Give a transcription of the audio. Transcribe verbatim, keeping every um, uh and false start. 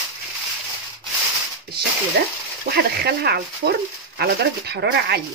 بالشكل ده، وهدخلها على الفرن على درجه حرارة عالية.